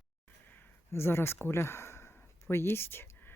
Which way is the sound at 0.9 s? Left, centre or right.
Left.